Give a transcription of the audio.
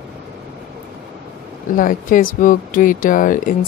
like Facebook, Twitter,